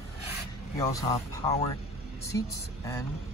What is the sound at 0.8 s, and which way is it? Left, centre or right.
Speech, centre.